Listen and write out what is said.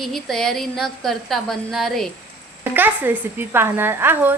ही तयारी न करता बनणारे झकास रेसिपी पाहणार आहोत.